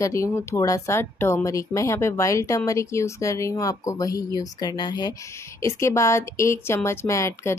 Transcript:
कर रही हूँ थोड़ा सा टर्मरिक। मैं यहाँ पे wild turmeric use कर रही हूँ, आपको वही यूज़ करना है। इसके बाद 1 चम्मच मैं ऐड कर